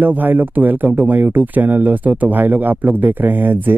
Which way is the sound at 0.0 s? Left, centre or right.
Right.